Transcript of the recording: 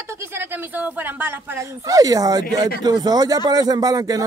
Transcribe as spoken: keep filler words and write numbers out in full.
Quisiera que mis ojos fueran balas para de un solo. Ay, ay, tus ojos ya parecen balas que no.